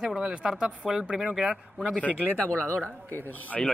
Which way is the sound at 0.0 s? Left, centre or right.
Centre.